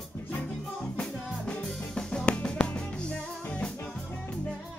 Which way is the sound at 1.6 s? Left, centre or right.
Centre.